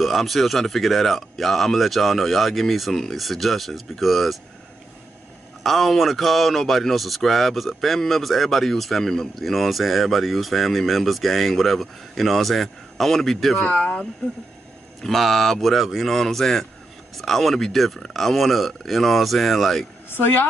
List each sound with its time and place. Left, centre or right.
0.0 s speech: centre
5.6 s speech: centre
13.7 s speech: left
15.0 s speech: centre
20.1 s speech: left